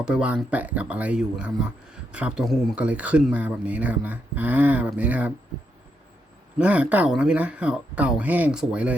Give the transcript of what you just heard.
ไปวางแปะกับอะไรอยู่นะครับเนาะคราบเต้าหู้มันก็เลยขึ้นมาแบบนี้นะครับนะแบบนี้นะครับ เนื้อหาเก่านะพี่นะเก่าแห้งสวยเลย